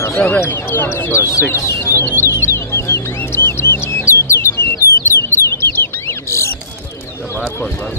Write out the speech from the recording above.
Seven. For 6. The bad first ball.